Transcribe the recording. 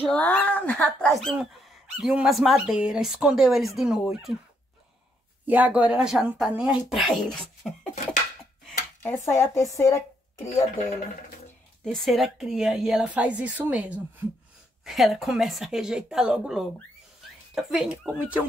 Lá atrás de umas madeiras, escondeu eles de noite. E agora ela já não tá nem aí pra eles. Essa é a terceira cria dela. Terceira cria. E ela faz isso mesmo. Ela começa a rejeitar logo, logo. Tá vendo como são